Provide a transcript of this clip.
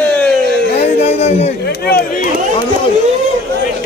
नहीं नहीं नहीं नहीं।